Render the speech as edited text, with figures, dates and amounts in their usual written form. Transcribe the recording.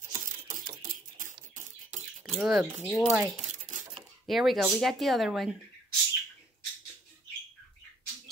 Good boy. There we go. We got the other one.